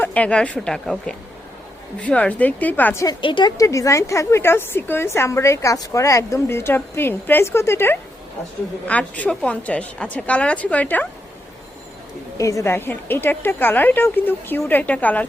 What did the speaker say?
1100 টাকা। Okay viewers, দেখতেই পাচ্ছেন এটা একটা ডিজাইন থাকবে, এটাও সিকোয়েন্স এমব্রয়ডারি কাজ করা, একদম digital print. Price কত এটার? 850। আচ্ছা, কালার আছে কয়টা? এই যে দেখেন, এটা একটা কালার, এটাও কিন্তু কিউট একটা কালার।